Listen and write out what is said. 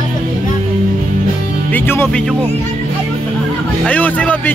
Video mo, video mo. Ayusin mo, video.